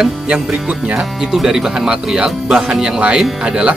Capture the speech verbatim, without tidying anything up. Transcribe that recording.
Yang berikutnya itu dari bahan material, bahan yang lain adalah